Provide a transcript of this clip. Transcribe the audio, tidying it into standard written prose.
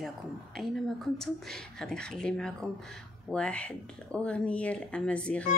لكم أينما كنتم. غادي نخلي معكم واحد الأغنية الأمازيغية.